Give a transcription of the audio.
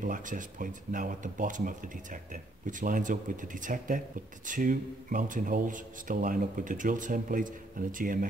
Access point now at the bottom of the detector, which lines up with the detector, but the two mounting holes still line up with the drill template and the GMX.